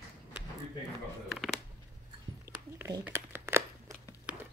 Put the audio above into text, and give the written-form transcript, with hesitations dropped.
What are you thinking about those? Big.